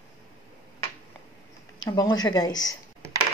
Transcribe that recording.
Mabango siya, guys.